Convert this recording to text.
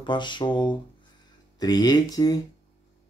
Пошел. Третий.